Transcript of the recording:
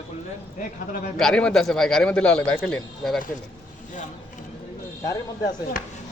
গাড়ির মধ্যে আছে ভাই, গাড়ির মধ্যে লাগালে বাইর করলেন ভাই, বাইর করলেন। গাড়ির মধ্যে আছে।